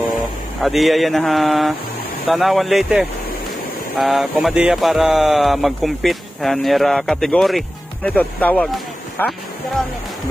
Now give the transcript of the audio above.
Adi hiya yana ha Tanauan, Leyte. Kumadi hiya para mag-compete han ira category. Ano ito tawag? Ha? Grommet.